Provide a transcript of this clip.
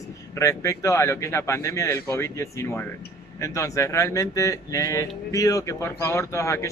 Respecto a lo que es la pandemia del COVID-19. Entonces, realmente les pido que por favor todos aquellos